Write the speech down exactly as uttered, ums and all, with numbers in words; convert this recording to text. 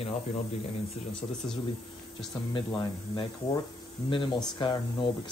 Up, you're not doing any incision. So this is really just a midline neck work, minimal scar, no big.